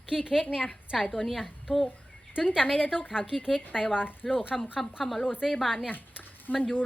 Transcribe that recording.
ขี้เค้กเนี่ยใช่ตัวเนี้ยถูกถึงจะไม่ได้ทุกแถวขี้เค้กแต่ว่าโลคำมาโลเซบานเนี่ยมันอยู่